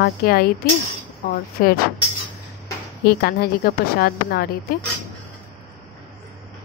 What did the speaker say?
के आई थी और फिर ये कान्हा जी का प्रसाद बना रही थी।